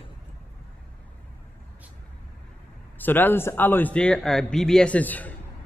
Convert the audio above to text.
So those alloys there are BBS's.